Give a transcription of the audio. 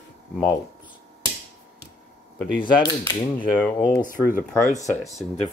malts. But he's added ginger all through the process in